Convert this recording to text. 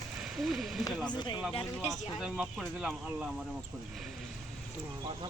দুইটা লাভ, একটা লাভ হলো আজকে আমি মাফ করে দিলাম, আল্লাহ আমারে মাফ করে দিল।